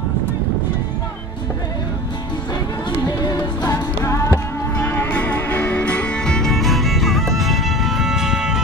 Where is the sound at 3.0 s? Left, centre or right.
Left.